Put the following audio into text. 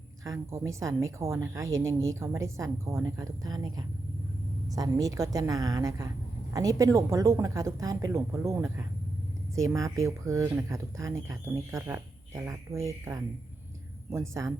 ข้างก็ไม่สั่นไม่คอนะคะ เห็นอย่างนี้เขาไม่ได้สั่นคอนะคะ ทุกท่านเลยค่ะ สั่นมีดก็จะหนานะคะ อันนี้เป็นหลวงพ่อลูกนะคะ ทุกท่านเป็นหลวงพ่อลูกนะคะ เสมาเปลวเพลิงนะคะ ทุกท่านนะคะตรงนี้ก็จะรัดด้วยกลั่น มวลสาร